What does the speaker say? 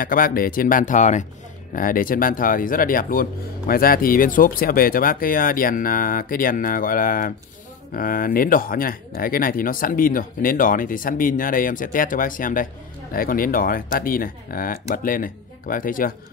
Các bác để trên ban thờ này. Đấy, để trên ban thờ thì rất là đẹp luôn. Ngoài ra thì bên shop sẽ về cho bác cái đèn gọi là nến đỏ như này. Đấy, cái này thì nó sẵn pin rồi. Cái nến đỏ này thì sẵn pin nhá. Đây em sẽ test cho bác xem đây. Đấy, con nến đỏ này, tắt đi này. Đấy, bật lên này. Các bác thấy chưa?